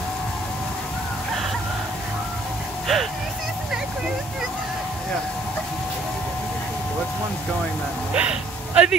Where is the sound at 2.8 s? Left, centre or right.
Centre.